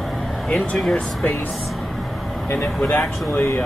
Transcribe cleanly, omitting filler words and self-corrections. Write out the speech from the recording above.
into your space, and it would actually